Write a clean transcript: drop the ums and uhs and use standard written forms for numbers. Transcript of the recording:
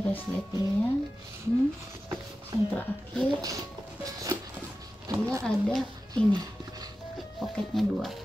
Resletingnya. Yang terakhir dia ada ini poketnya dua.